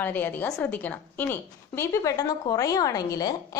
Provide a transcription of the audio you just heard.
വളരെയധികം ശ്രദ്ധിക്കണം. ഇനി BP പെട്ടെന്ന് കുറയുവാണെങ്കിൽ